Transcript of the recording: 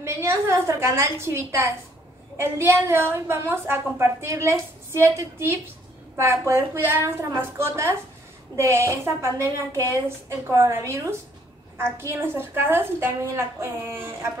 Bienvenidos a nuestro canal Chivitas. El día de hoy vamos a compartirles 7 tips para poder cuidar a nuestras mascotas de esta pandemia que es el coronavirus, aquí en nuestras casas y también.